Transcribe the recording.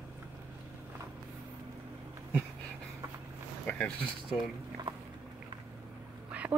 My hand is just on.